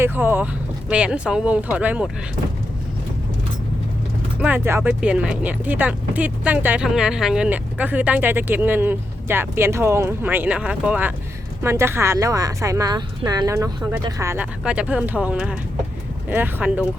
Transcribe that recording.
คอแหวนสองวงถอดไว้หมดค่ะ ว่าจะเอาไปเปลี่ยนใหม่เนี่ยที่ตั้งใจทำงานหาเงินเนี่ยก็คือตั้งใจจะเก็บเงินจะเปลี่ยนทองใหม่นะคะ เพราะว่ามันจะขาดแล้วอ่ะใส่มานานแล้วเนาะมันก็จะขาดแล้วก็จะเพิ่มทองนะคะ แล้วควันดง